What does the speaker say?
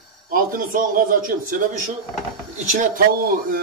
Altını son gaz açıyorum. Sebebi şu, içine tavuğu.